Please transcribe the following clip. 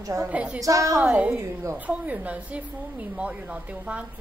張我平時都爭好遠㗎。沖完涼先敷面膜，原來調翻轉。